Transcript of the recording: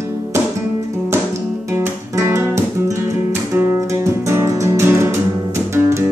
(no speech)